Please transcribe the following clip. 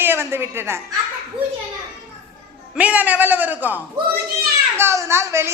வந்து விட்டன. மீதம் எவ்வளவு இருக்கும்? நான்காவது நாள் வெளியே.